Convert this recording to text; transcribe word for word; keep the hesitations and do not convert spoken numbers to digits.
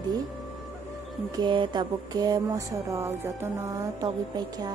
Hingke tabuk ke moso rok jotono togui paikha.